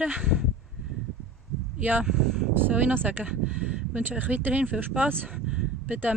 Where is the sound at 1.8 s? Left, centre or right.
Right.